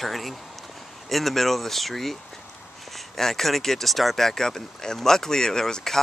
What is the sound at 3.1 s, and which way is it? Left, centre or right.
Speech, centre.